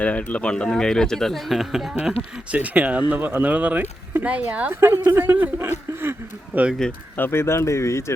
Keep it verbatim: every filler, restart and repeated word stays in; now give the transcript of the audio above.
ആയിട്ടുള്ള ഫണ്ടൊന്നും കയ്യിൽ വെച്ചിട്ടല്ല. ശരി, അന്ന് അന്നുകൂടെ പറഞ്ഞേ. നയാ പൈസ ഇല്ല. ഓക്കെ, അപ്പോൾ ഇതാണ്ട് ഈ ബീച്ച്.